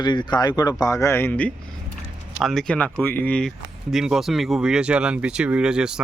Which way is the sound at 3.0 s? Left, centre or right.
Left.